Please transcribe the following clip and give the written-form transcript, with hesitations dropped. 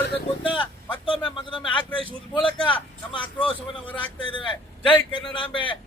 ಅಂತ ಮತ್ತೊಮ್ಮೆ ಮಗದೊಮ್ಮೆ ಆಗ್ರಹಿಸುವುದ್ರ ಮೂಲಕ ನಮ್ಮ ಆಕ್ರೋಶವನ್ನು ಹೊರಹಾಕ್ತಾ ಇದ್ದೇವೆ. ಜೈ ಕನ್ನಡಾಂಬೆ.